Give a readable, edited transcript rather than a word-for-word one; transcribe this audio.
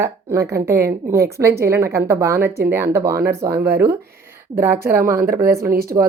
నాకంటే నేను ఎక్స్ప్లెయిన్ చేయలేను, నాకు అంత బాగా నచ్చింది, అంత బాగున్నారు స్వామివారు. ద్రాక్షారామ ఆంధ్రప్రదేశ్లోని ఈస్ట్ గోదావరి.